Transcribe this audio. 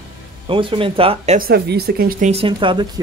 Vamos experimentar essa vista que a gente tem sentado aqui,